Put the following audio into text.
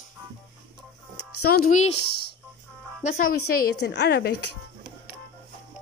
Sandwich. That's how we say it in Arabic.